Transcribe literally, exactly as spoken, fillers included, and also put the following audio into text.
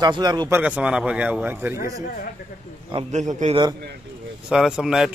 पचास हज़ार के ऊपर का सामान आपका गया हुआ है एक तरीके से। आप देख सकते हैं इधर सारा सब नए।